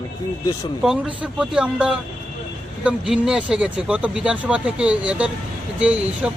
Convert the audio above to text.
কি উদ্দেশ্য নিয়ে? কংগ্রেসের প্রতি আমরা একদম ঘৃণা এসে গেছে। গত বিধানসভা থেকে এদের যে এইসব।